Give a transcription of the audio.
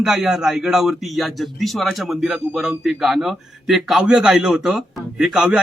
या रायगडावरती या जगदीश्वराच्या मंदिरात उभं राहून ते गाणं, ते काव्य गायलं होतं. हे काव्य.